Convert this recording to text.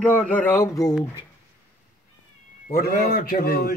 Da, da rav džud. Odvevače.